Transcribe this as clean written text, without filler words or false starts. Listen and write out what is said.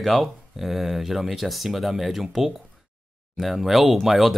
Legal, geralmente acima da média um pouco, né? Não é o maior.